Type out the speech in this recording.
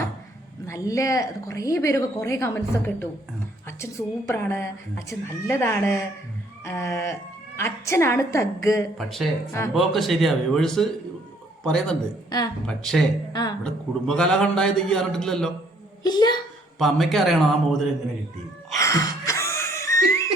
നല്ല കുറേ പേരൊക്കെ കുറേ കമന്റ്സ് ഒക്കെ ഇട്ടു, അച്ഛൻ സൂപ്പറാണ്, അച്ഛൻ നല്ലതാണ്, അച്ഛനാണ് തഗ്. പക്ഷേ സംഭവമൊക്കെ ശരിയാ, വ്യൂവേഴ്സ് പറയുന്നുണ്ട്. പക്ഷേ ഇവിടെ കുടുംബകലഹം ഉണ്ടായത് ഈ അറിഞ്ഞിട്ടില്ലല്ലോ. ഇല്ല. അപ്പൊ അമ്മയ്ക്ക് അറിയണം ആ മോതിരം എങ്ങനെ കിട്ടി.